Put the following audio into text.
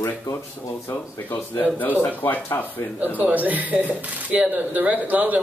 Records also? Because those are quite tough. Of course. Yeah, the record, long jump.